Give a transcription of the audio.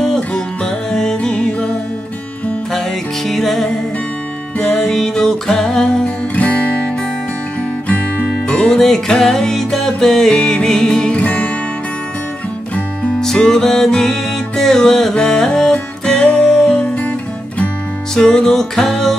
お前には耐えきれないのか。お願いだベイビー、そばにいて笑って、その顔。